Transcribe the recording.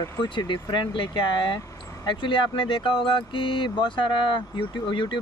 कुछ डिफरेंट लेके आया है। एक्चुअली आपने देखा होगा कि बहुत सारा यूट्यूब।